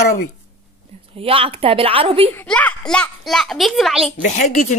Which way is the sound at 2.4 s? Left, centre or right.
Centre.